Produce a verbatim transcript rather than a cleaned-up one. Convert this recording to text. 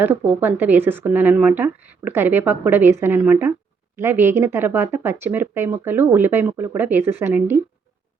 తర్వాత పోపు అంతా వేసేసుకున్నాను అనమాట. ఇప్పుడు కరివేపాకు కూడా వేసాను అనమాట. ఇలా వేగిన తర్వాత పచ్చిమిరపకాయ ముక్కలు, ఉల్లిపాయ ముక్కలు కూడా వేసేసానండి.